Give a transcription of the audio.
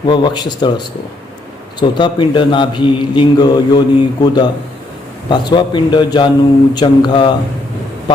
व वक्षस्थळ असतो. चौथा पिंड नाभी, लिंग, योनी, गुदा. पाचवा पिंड जानू, जंघा.